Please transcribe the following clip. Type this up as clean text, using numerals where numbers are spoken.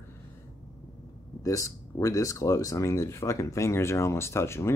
We're this close. I mean, the fucking fingers are almost touching. We